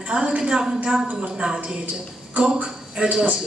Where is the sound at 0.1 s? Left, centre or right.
Right.